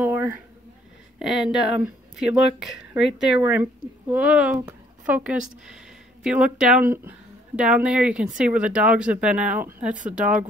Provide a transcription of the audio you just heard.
More. And if you look right there where I'm, whoa, focused. If you look down there, you can see where the dogs have been out. That's the dog.